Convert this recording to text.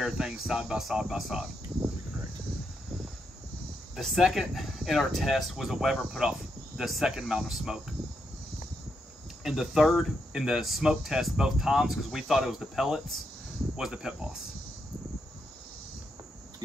Things side by side by side. Correct. The second in our test was the Weber put off the second amount of smoke. And the third in the smoke test both times, because we thought it was the pellets, was the Pit Boss.